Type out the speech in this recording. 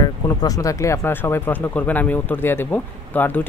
কোনো প্রশ্ন থাকলে আপনারা সবাই প্রশ্ন করবেন, আমি উত্তর দিয়ে দেবো। তো আর দুইটা।